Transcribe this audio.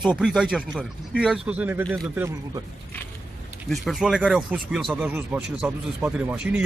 S-a oprit aici și cu tare. Ei au zis că să ne vedem de treabă și cu tare. Deci persoanele care au fost cu el s-a dat jos mașină, s-a dus în spatele mașinii.